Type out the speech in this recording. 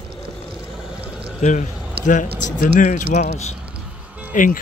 That the news was.